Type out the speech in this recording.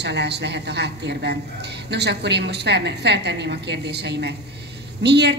Csalás lehet a háttérben. Nos, akkor én most feltenném a kérdéseimet. Miért